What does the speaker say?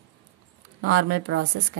Normal process.